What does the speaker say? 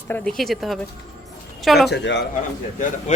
তারা দেখেই যেতে হবে। চলো। আচ্ছা, আরামসে।